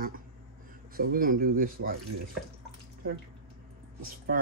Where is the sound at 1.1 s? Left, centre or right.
Right.